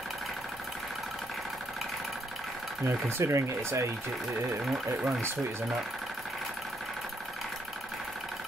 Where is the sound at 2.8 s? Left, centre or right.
Right.